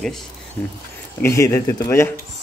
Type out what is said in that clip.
Guys. Oke, kita tutup aja.